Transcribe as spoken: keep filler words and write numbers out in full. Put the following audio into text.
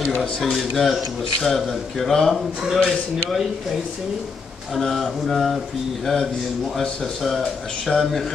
أيها السيدات والسادة الكرام، Signore e signori, carissimi, أنا هنا في هذه المؤسسة الشامخة.